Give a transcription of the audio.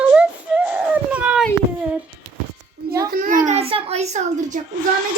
Alırsın. Hayır. Yakınına gelsem ayı saldıracak. Uzağına.